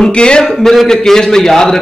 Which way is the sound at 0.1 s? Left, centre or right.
Left.